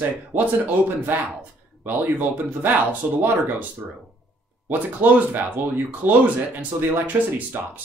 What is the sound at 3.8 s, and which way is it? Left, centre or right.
Speech, right.